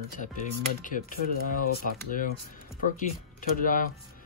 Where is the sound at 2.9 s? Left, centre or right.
Left.